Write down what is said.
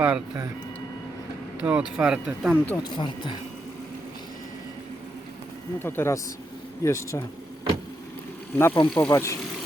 Otwarte, to otwarte, tamto otwarte. No to teraz jeszcze napompować.